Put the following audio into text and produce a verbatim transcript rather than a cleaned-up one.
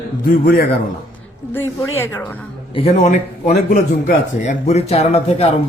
দুই ভরি এগারো আনা। দুই ভরি এগারো আনা। এখানে অনেক অনেকগুলো ঝুমকা আছে, এক ভরি চার আনা থেকে আরম্ভ।